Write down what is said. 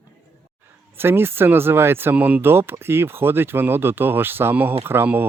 Це місце називається Мондоп і входить воно до того ж самого храмового.